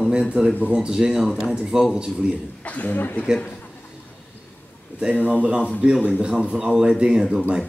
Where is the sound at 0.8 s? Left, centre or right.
Centre.